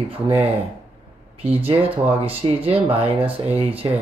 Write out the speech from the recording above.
분의 b제 더하기 c제 마이너스 a제.